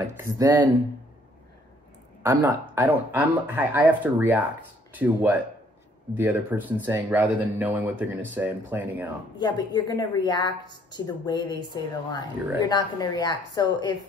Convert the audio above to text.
Because then I have to react to what the other person's saying rather than knowing what they're going to say and planning out. Yeah, but you're going to react to the way they say the line. You're right. You're not going to react. So if